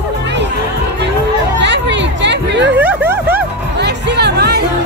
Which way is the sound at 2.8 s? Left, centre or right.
Centre.